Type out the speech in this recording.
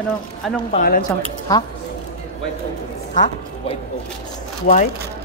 Anong pangalan sa... Ha? White Oak. Ha? White Oak. White?